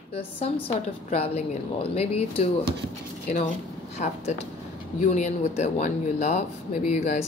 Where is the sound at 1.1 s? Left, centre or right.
Left.